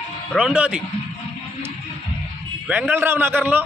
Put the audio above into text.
రెండోది, వెంగళరావు నగర్లో.